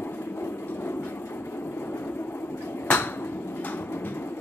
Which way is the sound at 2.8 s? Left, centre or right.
Left.